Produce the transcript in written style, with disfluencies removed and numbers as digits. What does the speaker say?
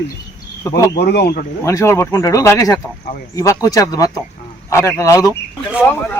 బరువుగా ఉంటాడు. మనిషి వాడు పట్టుకుంటాడు, లాగేసేస్తాం. అలాగే. ఈ పక్క వచ్చేద్ది మొత్తం. ఆ అట్లా లాగుదాం.